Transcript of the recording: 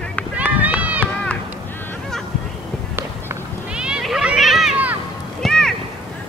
Here.